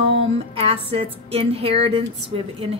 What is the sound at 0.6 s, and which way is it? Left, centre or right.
Speech, right.